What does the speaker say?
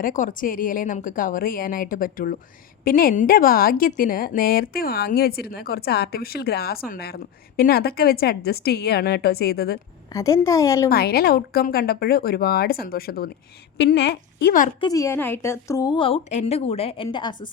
കുറച്ച് ഏരിയയിലേ നമുക്ക് കവർ ചെയ്യാനായിട്ട് പറ്റുള്ളൂ. പിന്നെ എന്റെ ഭാഗ്യത്തിന് നേരത്തെ വാങ്ങി വെച്ചിരുന്ന കുറച്ച് ആർട്ടിഫിഷ്യൽ ഗ്രാസ് ഉണ്ടായിരുന്നു. പിന്നെ അതൊക്കെ വെച്ച് അഡ്ജസ്റ്റ് ചെയ്യുകയാണ് കേട്ടോ ചെയ്തത്. അതെന്തായാലും ഫൈനൽ ഔട്ട്കം കണ്ടപ്പോൾ ഒരുപാട് സന്തോഷം തോന്നി. പിന്നെ ഈ വർക്ക് ചെയ്യാനായിട്ട് ത്രൂ ഔട്ട് എന്റെ കൂടെ എന്റെ